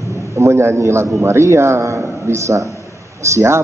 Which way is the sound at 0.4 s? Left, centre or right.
Right.